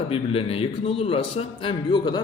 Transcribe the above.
Birbirlerine yakın olurlarsa en büyüğü o kadar.